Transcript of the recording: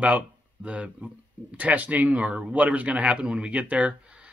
About the testing or whatever's going to happen when we get there.